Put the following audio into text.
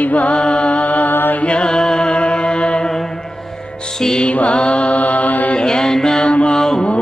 శివాయ శివాయ నమః.